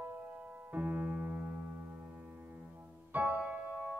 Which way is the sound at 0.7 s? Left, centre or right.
Right.